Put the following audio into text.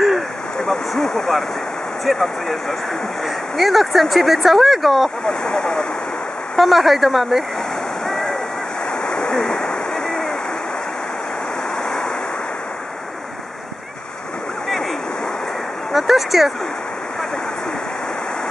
Chyba brzuchu bardziej. Gdzie tam zajeżdżasz? Nie no, chcę ciebie całego. Zobacz, co mama robi. Pomachaj do mamy. Hej! No też cię. Patrz, jak.